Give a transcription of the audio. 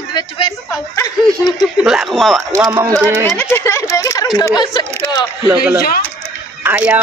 Duwe-duwe ku kok utang. Lah aku ngomong deh. Ngene jare karo gawa sego. Lho, lho. Ayam.